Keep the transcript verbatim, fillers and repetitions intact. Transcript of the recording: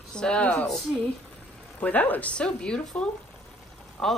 So, you can see. Boy, that looks so beautiful. All